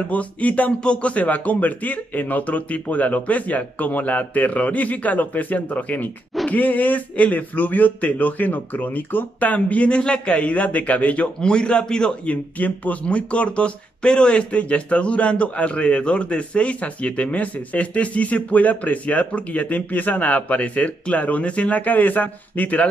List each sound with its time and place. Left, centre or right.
0.1 s speech: left
12.3 s speech: left